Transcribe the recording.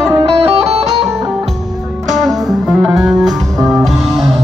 (no speech)